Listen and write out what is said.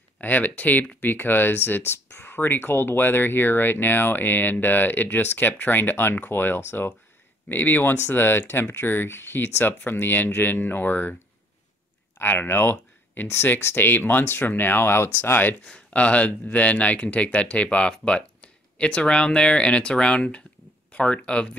I have it taped because it's pretty cold weather here right now, and it just kept trying to uncoil. So maybe once the temperature heats up from the engine, or I don't know, in 6 to 8 months from now outside, then I can take that tape off. But it's around there, and it's around part of